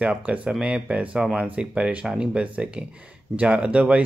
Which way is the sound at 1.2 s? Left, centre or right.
Centre.